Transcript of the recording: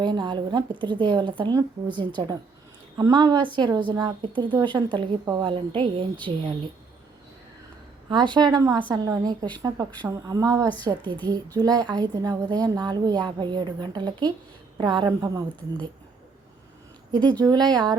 24న పితృదేవతలను పూజించడం. అమావాస్య రోజున పితృదోషం తొలగిపోవాలంటే ఏం చేయాలి? ఆషాఢ మాసంలోని కృష్ణపక్షం అమావాస్య తిథి జూలై 5న ఉదయం 4:57 గంటలకి ప్రారంభమవుతుంది. ఇది జూలై 6.